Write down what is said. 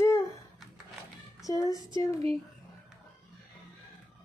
Just chill, big.